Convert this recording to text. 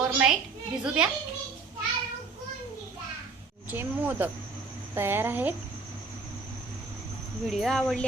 Overnight भिजू द्या. तुमचे मोदक तयार आहेत. व्हिडिओ आवडले.